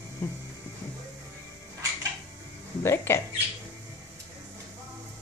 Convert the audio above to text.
Lekker.